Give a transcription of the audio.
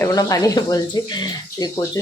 না বানিয়ে বলছি যে কচু।